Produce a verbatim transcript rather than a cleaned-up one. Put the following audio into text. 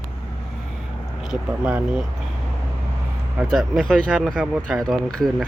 เก็บประมาณนี้ อาจจะไม่ค่อยชัดนะครับเพราะถ่ายตอนกลางคืนนะ